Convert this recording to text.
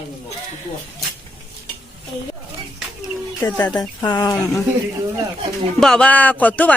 এটা দাদা ফার্ম। বাবা কত।